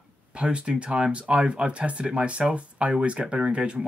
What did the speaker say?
Posting times, I've tested it myself. I always get better engagement.